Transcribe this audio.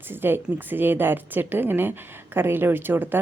Mix ചെയ്ത് അരച്ചിട്ട് ഇങ്ങനെ കറിയിൽ ഒഴിച്ചു കൊടുത്താൽ.